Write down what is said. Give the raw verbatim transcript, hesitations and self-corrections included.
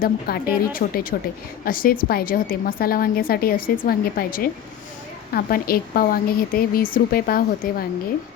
एकदम काटेरी छोटे छोटे असेच पाहिजे होते. मसाला वांग्यासाठी असेच वांगे पाहिजे. आपण एक पाव वांगे घेते, वीस रुपये पाव होते वांगे.